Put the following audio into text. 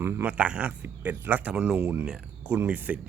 มาตรา 51 รัฐธรรมนูญเนี่ย คุณมีสิทธิ์